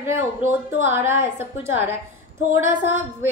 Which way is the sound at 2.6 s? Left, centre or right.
Right.